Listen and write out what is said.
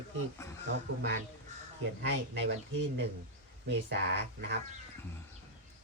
ที่น้องกุมารเขียนให้ในวันที่1 เมษายนนะครับ